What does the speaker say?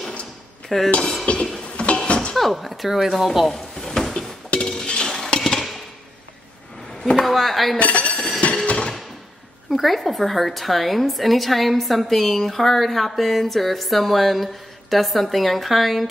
Because, oh, I threw away the whole bowl. You know what, I noticed? I'm grateful for hard times. Anytime something hard happens or if someone does something unkind